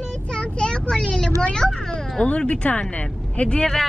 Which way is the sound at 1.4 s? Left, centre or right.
Left.